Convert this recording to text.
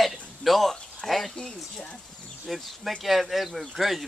No, hat. Huge, huh? They make that crazy.